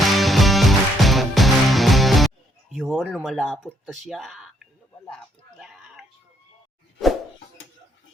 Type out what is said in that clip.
Yun, lumalapot na siya. Lumalapot na.